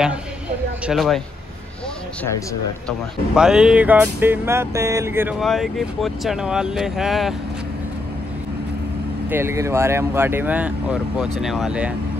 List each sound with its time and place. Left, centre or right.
0.8 s music: centre
3.3 s music: centre
9.3 s speech: centre
11.4 s music: centre